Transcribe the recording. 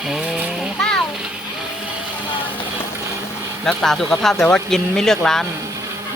โอ้ เปล่า รักษาสุขภาพแต่ว่ากินไม่เลือกร้าน